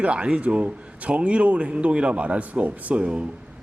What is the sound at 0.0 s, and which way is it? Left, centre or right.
A man's voice, right.